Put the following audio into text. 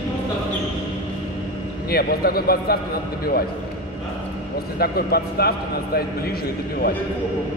Не, после такой подставки надо добивать. После такой подставки надо ставить ближе и добивать.